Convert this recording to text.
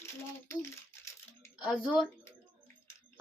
Maggi. अजून?